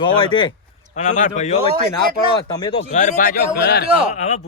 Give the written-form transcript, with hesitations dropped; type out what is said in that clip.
હોય તે. અને અમારા ભાઈઓ વચ્ચે ના પડો, તમે તો ઘર ભાજો ઘર. હવે.